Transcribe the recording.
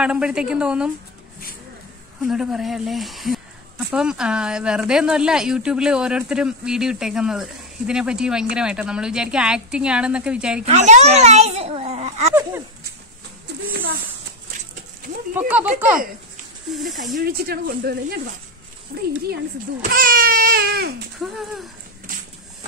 കാണുമ്പോഴത്തേക്കും തോന്നും ഒന്നുകൂടെ പറയാല്ലേ. അപ്പം വെറുതെ ഒന്നുമല്ല യൂട്യൂബിൽ ഓരോരുത്തരും വീഡിയോ ഇട്ടേക്കുന്നത് ഇതിനെപ്പറ്റി ഭയങ്കരമായിട്ട്. നമ്മൾ വിചാരിക്കും ആക്ടിങ് ആണെന്നൊക്കെ വിചാരിക്കും. പൊക്കോ പൊക്കോ, കൈയൊഴിച്ചിട്ടാണ് കൊണ്ടുവന്നത്. ഇങ്ങോട്ട് വാ, അവിടെ ഇരിയാണ് സിദ്ധു.